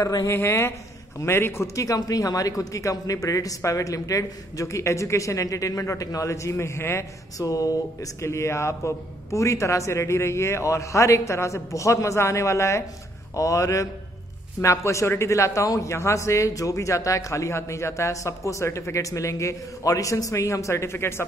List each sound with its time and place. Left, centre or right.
0.0 s a man's voice: left
0.3 s a man's voice: left
7.4 s a man's voice: left